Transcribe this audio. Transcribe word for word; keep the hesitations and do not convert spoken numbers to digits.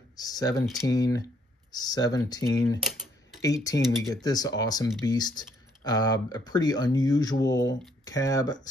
seventeen, seventeen, eighteen. We get this awesome beast. Uh, a pretty unusual cab.